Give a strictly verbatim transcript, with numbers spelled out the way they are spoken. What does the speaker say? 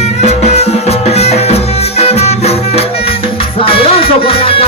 Sabroso con la